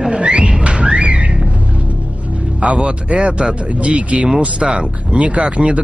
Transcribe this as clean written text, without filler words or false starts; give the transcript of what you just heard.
А вот этот дикий мустанг никак не